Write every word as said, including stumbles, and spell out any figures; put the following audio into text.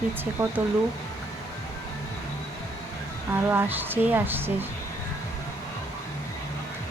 পিছে কত লোক আরো আসছেই আসছে।